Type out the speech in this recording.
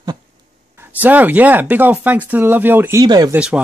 So, yeah, big old thanks to the lovely old eBay of this one.